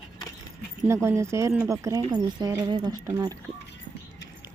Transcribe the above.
இன்னும் கொஞ்சம் சேரணும்னு பார்க்குறேன், கொஞ்சம் சேரவே கஷ்டமாக இருக்குது.